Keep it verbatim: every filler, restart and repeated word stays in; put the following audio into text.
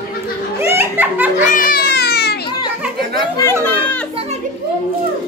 Jangan dipukul, jangan dipukul.